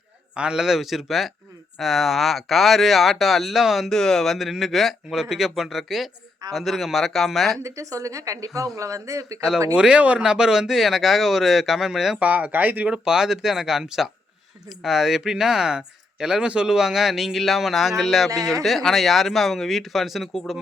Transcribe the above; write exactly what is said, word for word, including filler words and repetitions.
ஆனில் தான் வச்சுருப்பேன். ம். காரு, ஆட்டோ எல்லாம் வந்து வந்து நின்றுக்கு உங்களை பிக்கப் பண்ணுறக்கு. வந்துருங்க மறக்காம. வந்துட்டு சொல்லுங்க, கண்டிப்பா உங்களை வந்து பிக்கப் பண்ணி. அதில் ஒரே ஒரு நபர் வந்து எனக்காக ஒரு கமெண்ட் பண்ணி தான் பா காயத்ரி கூட பார்த்துட்டு தான் எனக்கு அனுப்பிச்சா. அது எப்படின்னா, எல்லாருமே சொல்லுவாங்க நீங்க இல்லாம நாங்க இல்லை அப்படின்னு சொல்லிட்டு. ஆனா யாருமே அவங்க வீட்டு ஃபங்க்ஷனுக்கு கூப்பிட.